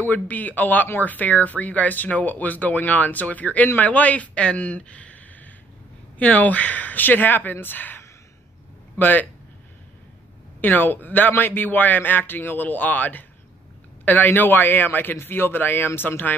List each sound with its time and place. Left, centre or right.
0.0 s a man's voice: left
10.6 s speech: left